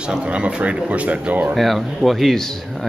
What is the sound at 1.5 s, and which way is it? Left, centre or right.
Speech, centre.